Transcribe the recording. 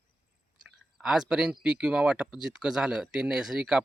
आजपर्यंत पीक विमा वाटप जितकं झालं ते नैसर्गिक.